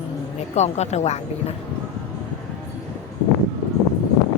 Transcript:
ในกล้องก็สว่างดีนะ